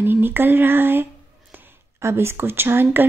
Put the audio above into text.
निकल रहा है। अब इसको छान कर।